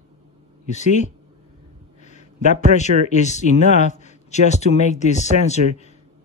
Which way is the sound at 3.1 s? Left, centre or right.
Left.